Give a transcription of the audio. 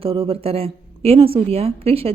ಅವರು ಬರ್ತಾರೆ. ಏನೋ ಸೂರ್ಯ, ಕ್ರೀಶ್.